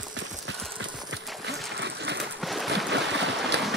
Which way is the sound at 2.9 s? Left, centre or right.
Right.